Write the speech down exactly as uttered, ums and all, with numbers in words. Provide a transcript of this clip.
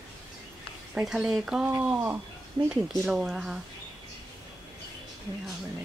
ไปทะเลก็ไม่ถึงกิโลนะคะ นี่ค่ะบรรย